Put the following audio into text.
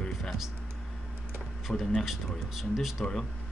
Very fast for the next tutorial. So in this tutorial,